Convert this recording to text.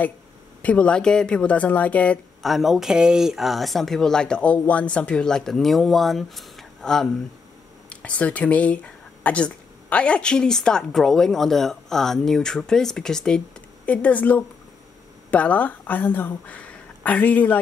People like it, people doesn't like it. I'm okay. Some people like the old one, some people like the new one. So to me, I actually start growing on the new Troopers because it does look better. I don't know. I really like.